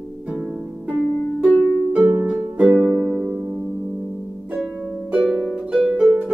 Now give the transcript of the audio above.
(no speech)